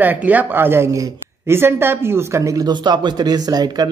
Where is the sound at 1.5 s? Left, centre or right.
Right.